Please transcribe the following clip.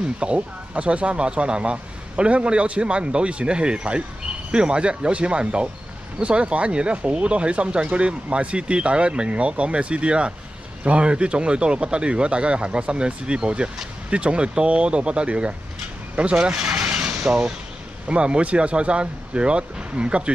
唔到。阿蔡生話、蔡瀾話：我哋香港你有錢買唔到以前啲戲嚟睇，邊度買啫？有錢買唔到。咁所以咧，反而咧好多喺深圳嗰啲賣 CD，大家明我講咩 CD 啦。唉，啲種類多到不得了。如果大家有行過深圳 CD 鋪知，啲種類多到不得了嘅。咁所以咧就咁啊，每次阿蔡生如果唔急住。